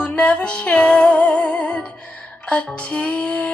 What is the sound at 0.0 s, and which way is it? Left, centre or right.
Music, left.